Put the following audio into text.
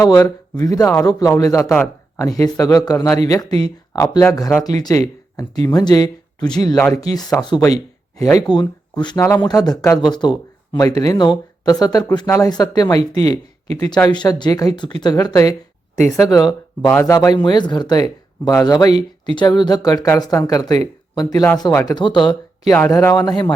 वर विविध आरोप लावले जातात आणि हे सगळं करणारी व्यक्ती आपल्या घरातलीच आहे आणि ती म्हणजे तुझी लाडकी सासूबाई. हे ऐकून कृष्णाला मोठा धक्काच बसतो. मैत्रिणींनो, तसं तर कृष्णाला हे सत्य माहिती आहे की तिच्या आयुष्यात जे काही चुकीचं घडतंय ते सगळं बाळजाबाईमुळेच घडतंय. बाळजाबाई तिच्याविरुद्ध कटकारस्थान करते, पण तिला असं वाटत होतं की आढळरावांना हे